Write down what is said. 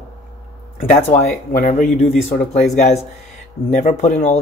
That's why whenever you do these sort of plays, guys, never put in all